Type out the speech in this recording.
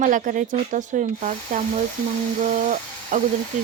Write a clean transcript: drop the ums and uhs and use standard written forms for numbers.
मला करायचा होता स्वयंपाक, त्यामुळेच मग अगोदर.